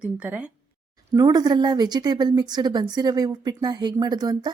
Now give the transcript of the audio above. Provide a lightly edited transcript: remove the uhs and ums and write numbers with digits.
ತಿಂತಾರೆ. ನೋಡಿದ್ರಲ್ಲ vegetable mixed ಬನ್ಸಿ ರವೆ ಉಪ್ಪಿಟ್ಟನ್ನ ಹೇಗೆ ಮಾಡೋದು ಅಂತ.